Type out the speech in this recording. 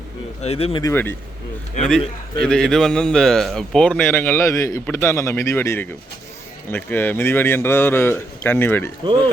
இது மிதிவடி. இது வந்து இந்த போர் நேரங்களில் இது இப்படித்தான் அந்த மிதிவடி இருக்கும். இந்த மிதிவடின்றது ஒரு கன்னி வெடி.